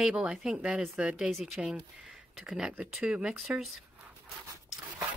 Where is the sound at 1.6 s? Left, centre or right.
Centre.